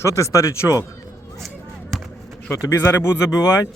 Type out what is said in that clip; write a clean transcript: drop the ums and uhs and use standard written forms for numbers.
Що ти, старичок? Що, тобі зараз будуть забивати?